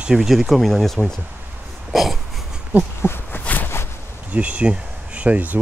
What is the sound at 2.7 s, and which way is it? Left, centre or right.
Speech, right.